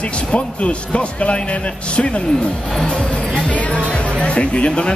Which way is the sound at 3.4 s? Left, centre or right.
Left.